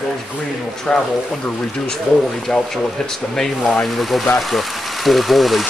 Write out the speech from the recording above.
Goes green, will travel under reduced voltage out till it hits the main line and it'll go back to full voltage.